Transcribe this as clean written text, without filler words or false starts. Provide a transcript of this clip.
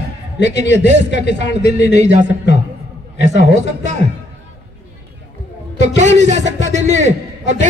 लेकिन ये देश का किसान दिल्ली नहीं जा सकता। ऐसा हो सकता है? तो क्यों नहीं जा सकता दिल्ली? और।